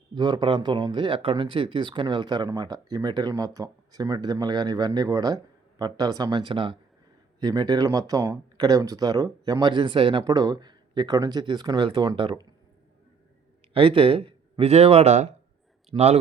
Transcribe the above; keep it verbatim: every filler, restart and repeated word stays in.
దూర ప్రాంతంలో ఉంది. అక్కడ నుంచి తీసుకుని వెళ్తారనమాట. ఈ మెటీరియల్ మొత్తం, సిమెంట్ దిమ్మలు కానీ ఇవన్నీ కూడా, పట్టాలకు సంబంధించిన ఈ మెటీరియల్ మొత్తం ఇక్కడే ఉంచుతారు. ఎమర్జెన్సీ అయినప్పుడు ఇక్కడ నుంచి తీసుకుని వెళ్తూ ఉంటారు. అయితే విజయవాడ నాలుగు.